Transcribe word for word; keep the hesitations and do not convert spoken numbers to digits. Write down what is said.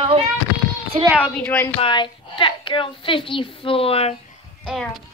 Today I'll be joined by Batgirl fifty-four and